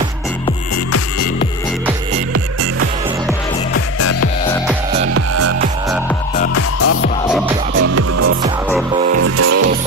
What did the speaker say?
Poppin', dropping, never gonna stop it. 'Cause I just wanna.